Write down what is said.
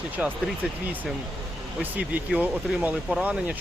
Час 38 осіб, які отримали поранення.